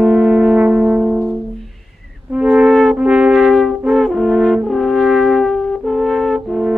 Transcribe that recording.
(no speech)